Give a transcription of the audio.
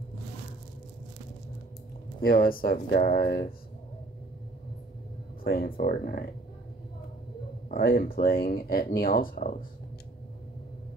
Yo, what's up, guys? Playing Fortnite. I am playing at Neil's house.